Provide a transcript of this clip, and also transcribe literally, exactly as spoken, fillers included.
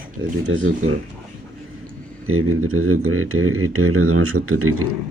এই দুইটা যোগ করো, এই বিন্দুটা যোগ করো, এটা এটা হলো তোমার সত্তর ডিগ্রি।